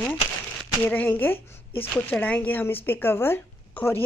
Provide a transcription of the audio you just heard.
ये रहेंगे, इसको चढ़ाएंगे हम इस पे कवर। और ये।